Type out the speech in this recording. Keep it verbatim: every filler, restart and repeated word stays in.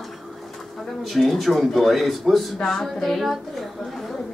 Avem un cinci, un doi, ai spus? Da, trei.